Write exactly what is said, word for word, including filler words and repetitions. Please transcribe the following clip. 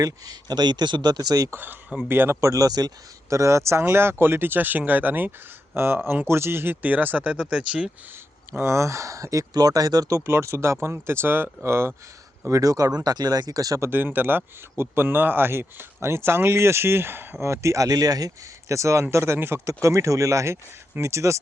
आता इथे सुद्धा त्याचं एक बियाणं पडलं असेल तर चांगल्या क्वालिटीच्या शेंगा आहेत. आणि अंकुरची ही तेरा सात आहे, तर त्याची एक प्लॉट आहे, तर तो प्लॉटसुद्धा आपण त्याचा व्हिडिओ काढून टाकलेला आहे की कशा पद्धतीने त्याला उत्पन्न आहे आणि चांगली अशी ती आलेली आहे. त्याचं अंतर त्यांनी फक्त कमी ठेवलेलं आहे. निश्चितच.